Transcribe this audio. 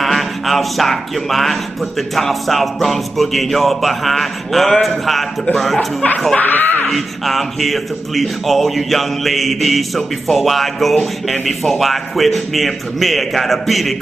I'll shock your mind. Put the top South Bronx boogie in your behind. What? I'm too hot to burn, too cold to freeze. I'm here to please all you young ladies. So before I go and before I quit, me and Premier gotta beat it.